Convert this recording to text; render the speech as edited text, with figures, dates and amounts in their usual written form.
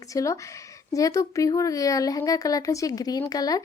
ছিল। যেহেতু পিহুর লেহেঙ্গার কালারটা হচ্ছে গ্রিন কালার।